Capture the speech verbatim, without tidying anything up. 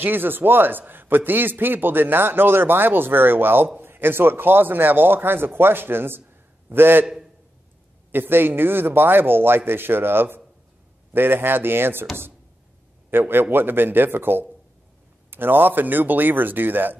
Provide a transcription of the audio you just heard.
Jesus was. But these people did not know their Bibles very well, and so it caused them to have all kinds of questions that if they knew the Bible like they should have, they'd have had the answers. It, it wouldn't have been difficult. And often new believers do that.